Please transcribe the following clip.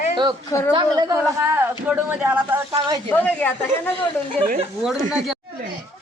चांगलं झालं का कडू मध्ये आला तर काय माहिती. बघा की आता ह्यानं जोडून घेतलं. वडून नाही गेलं.